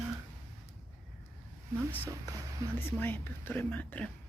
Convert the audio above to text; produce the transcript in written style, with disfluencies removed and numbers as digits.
Вона висока, вона десь має 1,5 метри.